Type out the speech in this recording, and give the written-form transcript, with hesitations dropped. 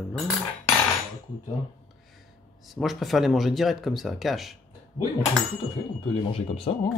Non. Alors, écoute, hein. Moi, je préfère les manger direct comme ça, cash. Oui, on peut tout à fait, on peut les manger comme ça. Hein.